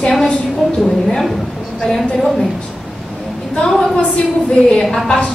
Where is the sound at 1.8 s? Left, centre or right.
Centre.